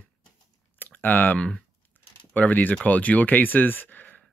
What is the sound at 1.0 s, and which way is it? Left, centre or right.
Speech, left.